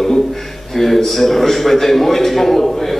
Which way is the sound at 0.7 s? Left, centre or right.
Centre.